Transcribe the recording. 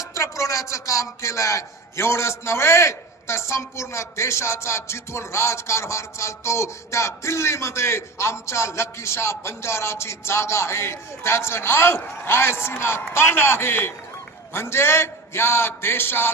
पुरवण्याचं काम केलंय. एवढंच नव्हे तर संपूर्ण देशाचा जिथून राजकारभार चालतो त्या दिल्लीमध्ये आमच्या लकीशा बंजाराची जागा आहे, त्याचं नाव रायसीना तांडा आहे. म्हणजे या देशाला.